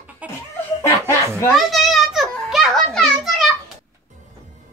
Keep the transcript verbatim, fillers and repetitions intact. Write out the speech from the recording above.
क्या?